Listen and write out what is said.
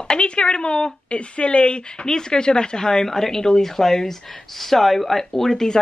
I need to get rid of more. It's silly. It needs to go to a better home. I don't need all these clothes. So I ordered these.